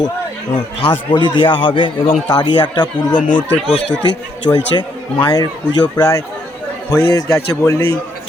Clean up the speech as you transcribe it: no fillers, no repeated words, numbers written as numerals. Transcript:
হাঁস বলি দেওয়া হবে এবং তারই একটা পূর্ব মুহূর্তের প্রস্তুতি চলছে। মায়ের পুজো প্রায় হয়ে গেছে বললেই।